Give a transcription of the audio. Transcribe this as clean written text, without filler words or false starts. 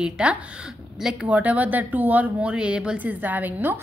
Data, like whatever the two or more variables is having, no.